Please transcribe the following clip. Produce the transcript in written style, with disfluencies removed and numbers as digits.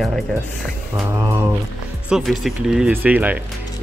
Yeah, I guess. Wow. So basically, they say like.